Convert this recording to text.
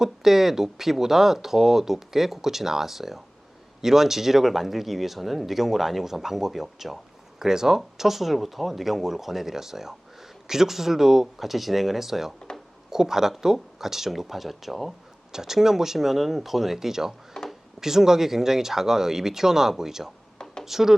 콧대 높이보다 더 높게 코끝이 나왔어요. 이러한 지지력을 만들기 위해서는 늑연골 아니고선 방법이 없죠. 그래서 첫 수술부터 늑연골을 권해드렸어요. 귀족 수술도 같이 진행을 했어요. 코 바닥도 같이 좀 높아졌죠. 자, 측면 보시면은 더 눈에 띄죠. 비순각이 굉장히 작아요. 입이 튀어나와 보이죠.